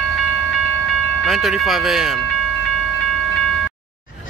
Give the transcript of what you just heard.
9:35 a.m.